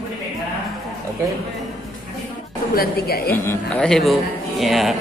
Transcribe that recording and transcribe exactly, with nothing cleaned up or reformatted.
Oke. Bulan tiga ya. Mm-mm. Makasih, Bu. Ya.